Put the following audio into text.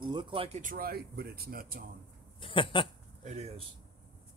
Look like it's right, but it's nuts on. It is.